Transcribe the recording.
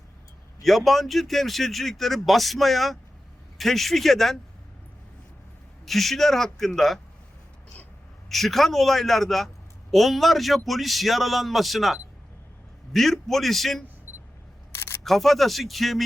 Yabancı temsilcilikleri basmaya teşvik eden kişiler hakkında çıkan olaylarda onlarca polis yaralanmasına, bir polisin kafatası kemiği